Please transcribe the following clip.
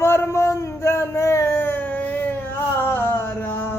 আমার মন জানে আর।